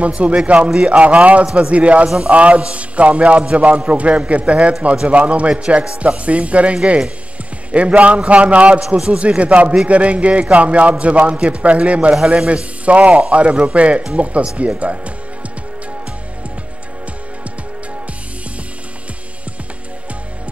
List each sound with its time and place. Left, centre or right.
0.0 s a man's voice: right
8.8 s a man's voice: centre
9.2 s a man's voice: right